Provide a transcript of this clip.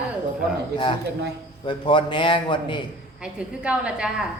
อวยพรให้ FC จักหน่อย อวยพรแน่งวดนี้ ให้ถืกคือเก่าละจ้า